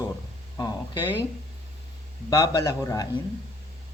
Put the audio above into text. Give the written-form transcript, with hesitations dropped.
Oh, okay? Babalahurain.